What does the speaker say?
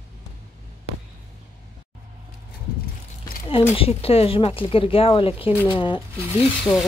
مشيت جمعت القرقاع ولكن بصعوبة.